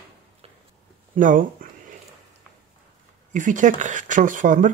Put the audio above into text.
Now if we check transformer